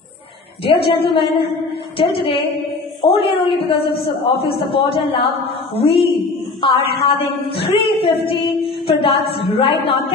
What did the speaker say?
Dear gentlemen, till today, only and only because of your support and love, we are having 350 products right now.